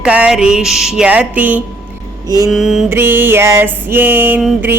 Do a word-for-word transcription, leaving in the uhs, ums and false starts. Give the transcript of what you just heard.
करिष्यति। इन्द्रियस्येन्द्रियाणि।